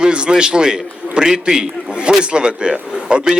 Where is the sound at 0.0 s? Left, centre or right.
Centre.